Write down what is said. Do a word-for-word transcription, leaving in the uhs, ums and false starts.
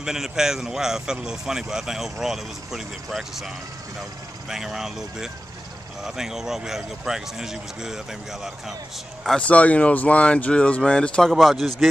Been in the pads in a while. I felt a little funny, but I think overall it was a pretty good practice. Um, you know, bang around a little bit. Uh, I think overall we had a good practice. Energy was good. I think we got a lot accomplished. I saw you in those line drills, man. Just talk about just getting.